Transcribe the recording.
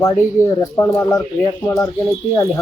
ಬಾಡಿಗೆ respond ಮಾಡ್ಲಾರ್ಕ, react ಮಾಡ್ಲಾರ್ಕ ಏನೈತಿ ಅಲ್ಲಿ.